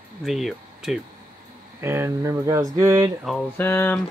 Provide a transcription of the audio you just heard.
video too. And remember, guys, good all the time.